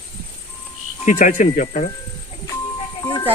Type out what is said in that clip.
কি চাইছেন কি আপনারা? কি?